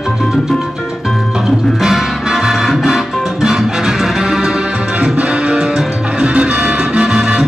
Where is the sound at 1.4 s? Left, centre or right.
Centre.